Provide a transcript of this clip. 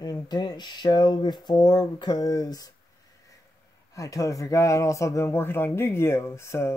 And didn't show before because I totally forgot, and also I've been working on Yu-Gi-Oh! So.